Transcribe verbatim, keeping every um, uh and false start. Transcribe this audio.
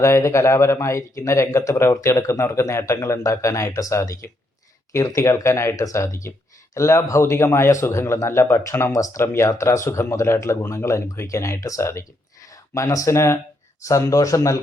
അതായത് കലാപരമായിരിക്കുന്ന രംഗത്ത് പ്രവൃത്തിയെടുക്കുന്നവർക്ക് നേട്ടങ്ങൾ ഉണ്ടാക്കാനായിട്ട് സാധിക്കും. കീർത്തി കേൾക്കാനായിട്ട് സാധിക്കും. എല്ലാ ഭൗതികമായ സുഖങ്ങളും, നല്ല ഭക്ഷണം, വസ്ത്രം, യാത്രാസുഖം മുതലായിട്ടുള്ള ഗുണങ്ങൾ അനുഭവിക്കാനായിട്ട് സാധിക്കും. മനസ്സിന് സന്തോഷം നൽകുന്ന.